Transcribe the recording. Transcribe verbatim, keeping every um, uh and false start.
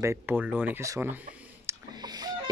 Bei polloni che sono.